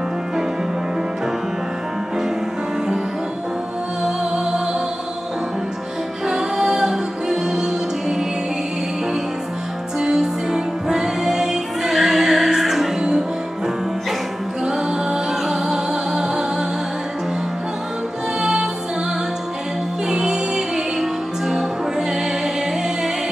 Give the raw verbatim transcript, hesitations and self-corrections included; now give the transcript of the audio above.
Behold, how good it is to sing praises to our God. How pleasant and fitting to pray.